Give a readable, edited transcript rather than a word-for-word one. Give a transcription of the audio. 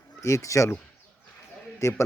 एक चालू, ते पण.